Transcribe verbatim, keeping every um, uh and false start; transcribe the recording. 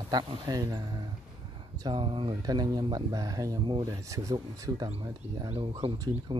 Tặng hay là cho người thân anh em bạn bè hay là mua để sử dụng sưu tầm thì alo không chín không.